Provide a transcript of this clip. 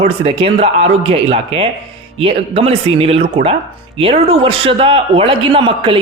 ಹೊರಡಿಸಿದೆ ಕೇಂದ್ರ ಆರೋಗ್ಯ ಇಲಾಖೆ. ಗಮನಿಸಿ ನೀವೆಲ್ಲರೂ ಕೂಡ, 2 ವರ್ಷದ ಒಳಗಿನ ಮಕ್ಕಳಿಗೆ.